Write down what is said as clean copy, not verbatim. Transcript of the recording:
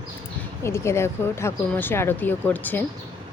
এদিকে দেখো ঠাকুরমশাই আরতিও করছেন।